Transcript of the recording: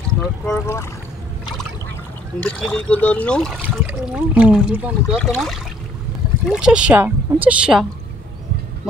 North Shore ko. Hindi kili ko doon, no? Di ba magkata na? Unsa siya? Unsa siya?